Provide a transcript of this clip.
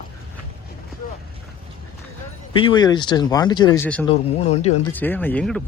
BY registration, Pondicherry ரெஜிஸ்ட்ரேஷனில் ஒரு 3 வண்டி வந்துச்சு. ஆனால் எங்கிட்டு